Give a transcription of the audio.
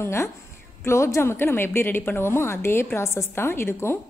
குலோப்ஜாமுக்கு நம்ம எப்படி ரெடி பண்ணுவோமோ அதே ப்ராசஸ் தான் இதுக்கும்.